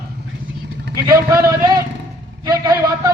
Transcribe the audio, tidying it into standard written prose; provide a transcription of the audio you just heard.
की देवठाणमध्ये जे काही वातावरण.